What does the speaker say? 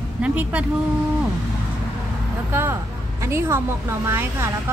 น้ำพริกปลาทู แล้วก็อันนี้ห่อหมกหน่อไม้ค่ะ แล้วก็